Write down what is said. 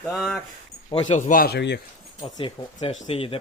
Так. Ось я зважив їх. Оцих, це ж ці йде.